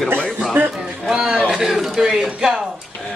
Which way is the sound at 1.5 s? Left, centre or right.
Centre.